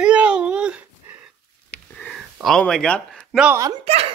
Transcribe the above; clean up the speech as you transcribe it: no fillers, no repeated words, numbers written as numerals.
Oh my god. No, anh.